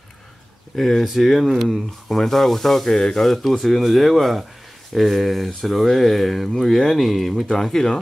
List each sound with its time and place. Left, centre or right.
0.7 s speech: centre
7.5 s speech: centre